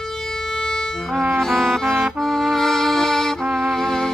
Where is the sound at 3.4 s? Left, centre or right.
Centre.